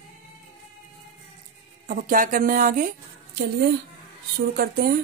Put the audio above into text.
अब क्या करना है आगे, चलिए शुरू करते हैं।